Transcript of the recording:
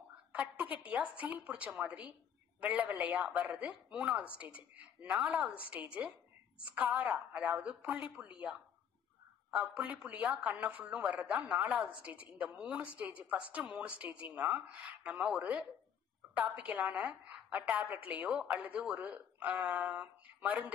கட்டி கட்டியா சீல் பிடிச்ச மாதிரி வெள்ளை வெள்ளையா வர்றது மூணாவது ஸ்டேஜ். நாலாவது ஸ்டேஜ் ஸ்காரா, அதாவது புள்ளி புள்ளியா கண்ணை ஃபுல்லும் வர்றதுதான் நாலாவது ஸ்டேஜ். இந்த மூணு ஸ்டேஜ், ஃபர்ஸ்ட் மூணு ஸ்டேஜையுமா நம்ம ஒரு டாபிக்கலான டேப்லெட்லயோ அல்லது ஒரு மருந்து.